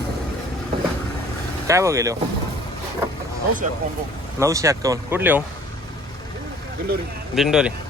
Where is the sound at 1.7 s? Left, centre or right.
Centre.